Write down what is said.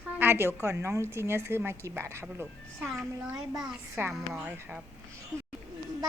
อ่ะเดี๋ยวก่อนน้องจีเนียร์ซื้อมากี่บาทครับลูก 300 บาท 300ครับ